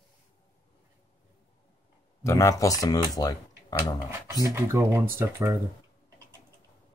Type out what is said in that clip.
They're not supposed to move like, I don't know. Need to go one step further.